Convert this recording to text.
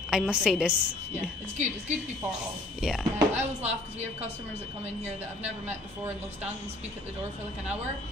I must say this. Yeah, it's good. It's good to be part of. Yeah. I always laugh because we have customers that come in here that I've never met before, and they'll stand and speak at the door for like an hour.